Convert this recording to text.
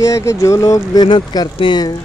ये है कि जो लोग मेहनत करते हैं।